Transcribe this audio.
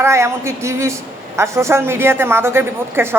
এমনকি টিভি আর সোশ্যাল মিডিয়াতে মাদকের বিপক্ষে।